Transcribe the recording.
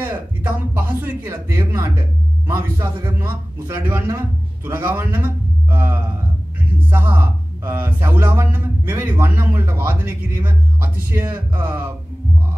ඉතාම පහසුයි කියලා තේරුණාට මා විශ්වාස කරනවා මුසලඩි වන්නම, තුරගා වන්නම සහ සැවුලා වන්නම මෙවැනි වන්නම් වලට වාදනය කිරීම අතිශය.